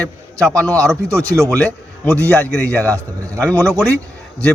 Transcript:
চাপানো আরোপিত ছিল বলে মোদিজি আজকের এই জায়গায় আসতে পেরেছেন। আমি মনে করি যে।